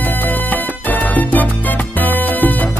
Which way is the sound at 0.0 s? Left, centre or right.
Left.